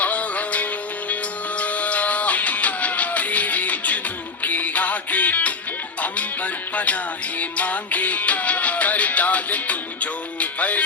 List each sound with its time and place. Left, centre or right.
0.0 s music: left